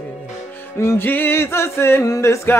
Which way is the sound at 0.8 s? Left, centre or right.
Left.